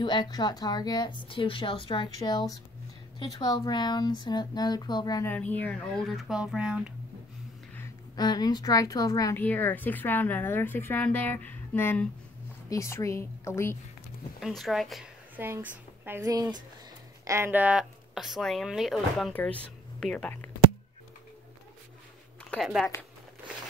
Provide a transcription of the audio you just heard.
Two X-Shot targets, 2 Shell Strike shells, 2 12 rounds, another 12 round down here, an older 12 round, an N-Strike 12 round here, or 6 round, another 6 round there, and then these 3 Elite N-Strike things, magazines, and a sling. I'm gonna get those bunkers. Be right back. Okay, I'm back.